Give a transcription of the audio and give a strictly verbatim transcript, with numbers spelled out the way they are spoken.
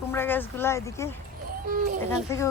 কুমড়া গাছগুলা এদিকে, এখান থেকে।